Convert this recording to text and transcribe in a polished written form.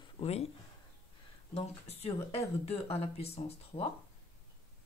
Oui. Donc sur R2 à la puissance 3.